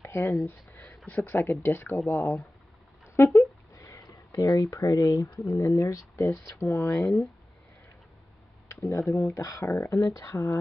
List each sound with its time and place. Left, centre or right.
0.0 s speech: left
1.1 s speech: left
3.3 s a sound: left
4.1 s speech: left
6.1 s speech: left
8.7 s speech: left